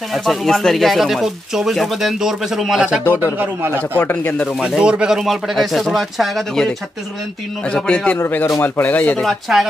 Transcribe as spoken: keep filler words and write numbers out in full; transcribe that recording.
अच्छा, इस तरीके से देखो चौबीस रुपए then दो रुपए से रुमाल आता है, दो कॉटन का रुमाल। अच्छा, कॉटन के अंदर रुमाल है, दो रुपए का रुमाल पड़ेगा। इससे थोड़ा अच्छा आएगा। देखो ये छत्तीस रुपए then तीन रुपए का, तीन तीन रुपए का रुमाल पड़ेगा। ये थोड़ा अच्छा आएगा।